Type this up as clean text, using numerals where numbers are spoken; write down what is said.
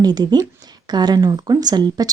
ಖಾರ ನೋಡ್ಕೊಂಡು ಸ್ವಲ್ಪ.